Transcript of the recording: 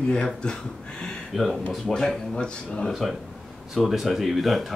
You have to You have to must watch. Guide and watch. That's right. So that's why I say if you don't have time.